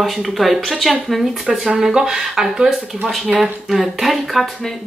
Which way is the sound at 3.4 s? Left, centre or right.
Centre.